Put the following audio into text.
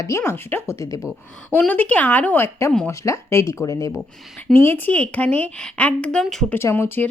দিয়ে মাংসটা হতে দেবো। অন্যদিকে আরও একটা মশলা রেডি করে নেব। নিয়েছি এখানে একদম ছোটো চামচের।